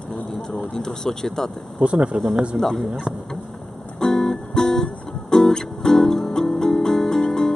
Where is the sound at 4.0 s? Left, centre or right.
Centre.